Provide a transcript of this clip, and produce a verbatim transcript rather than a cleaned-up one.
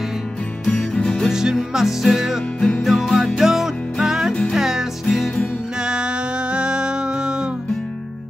Pushing myself, and no, I don't mind asking now.